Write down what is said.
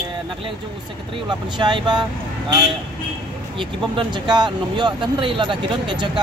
Na ka liang jong u secretary u la pynshai ba ïa ki bym don jaka ym ïoh, te hynrei lada ki don ka jaka.